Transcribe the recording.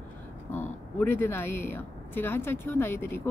오래된 아이예요. 제가 한창 키운 아이들이고.